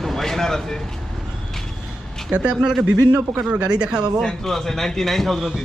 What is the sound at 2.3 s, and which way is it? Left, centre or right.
Speech, right.